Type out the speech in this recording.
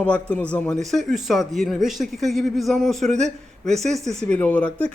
Baktığımız zaman ise 3 saat 25 dakika gibi bir zaman sürede ve ses desibeli olarak da